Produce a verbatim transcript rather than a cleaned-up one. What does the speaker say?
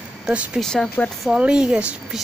Terus bisa buat volley guys, bisa.